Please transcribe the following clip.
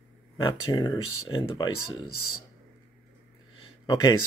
Maptuners and devices. Okay,